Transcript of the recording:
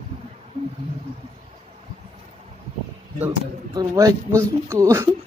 Terbaik bosku.